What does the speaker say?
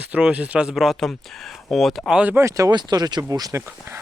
Сестрою, сестра з братом. От. А ось бачите, ось теж чубушник.